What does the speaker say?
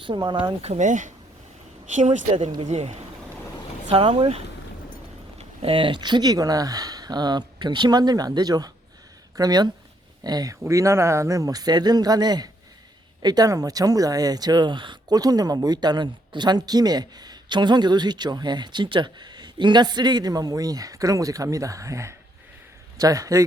만큼의 힘을 써야 되는 거지. 사람을 죽이거나 병신 만들면 안 되죠. 그러면 우리나라는 뭐 세든 간에 일단은 뭐 전부 다 저 꼴통들만 모였다는 부산 김해 정선교도소 있죠. 진짜 인간 쓰레기들만 모인 그런 곳에 갑니다. 자, 여기.